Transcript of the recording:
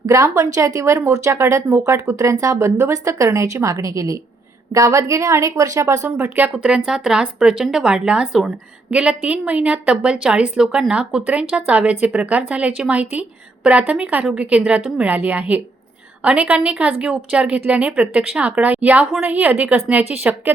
ग्रामपंचायतीवर मोर्चा काढत मोकाट कुत्र्यांचा बंदोबस्त करण्याची मागणी केली. गावात गेल्या अनेक वर्षापासून भटक्या कुत्र्यांचा त्रास प्रचंड वाढला असून गेल्या 3 महिन्यात तब्बल 40 लोकांना कुत्र्यांच्या चाव्याचे प्रकार झाल्याची माहिती प्राथमिक आरोग्य केंद्रातून मिळाली आहे. अनेकांनी खासगी उपचार घेतल्याने प्रत्यक्ष आकडा याहूनही अधिक असण्याची शक्यता.